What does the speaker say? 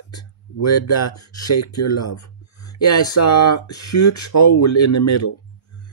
With Shake Your Love. Yeah, it's a huge hole in the middle.